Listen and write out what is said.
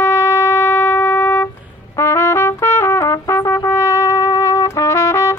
(no speech)